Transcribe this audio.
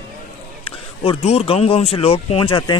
और दूर गांव-गांव से लोग पहुंच जाते हैं।